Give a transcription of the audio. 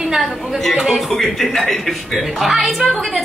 ンナーが焦げ焦げです。いや、焦げてないですって。あ、一番焦げて。